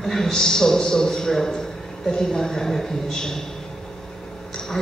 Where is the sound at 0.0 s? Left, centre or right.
Centre.